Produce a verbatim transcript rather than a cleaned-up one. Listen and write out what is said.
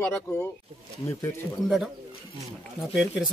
వరకు మీ పేరు? హుకుంపేట. నా పేరు కిరస.